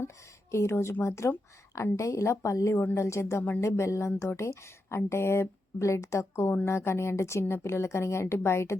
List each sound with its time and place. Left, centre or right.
0.5 s a woman's voice: left